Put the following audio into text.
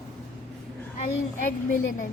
Allen Ed Millen.